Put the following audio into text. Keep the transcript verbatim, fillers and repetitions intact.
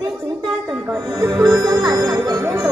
Chúng ta cần có ý thức tu dưỡng và rèn luyện liên tục.